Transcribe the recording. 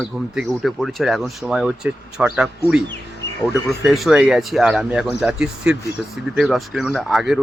ঘুম থেকে উঠে পড়েছি আর এখন সময় হচ্ছে 6:20। উঠে পুরো ফ্রেশ হয়ে গেছি আর আমি এখন যাচ্ছি সিদ্ধি। তো সিদ্ধি থেকে 10 কিলোমিটার আগে।